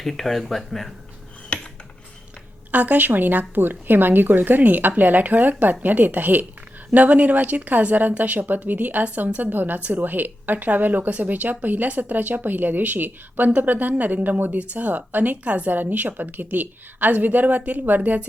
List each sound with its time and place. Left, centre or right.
0.0 s speech: centre
1.5 s a sound: left
2.7 s a woman's voice: right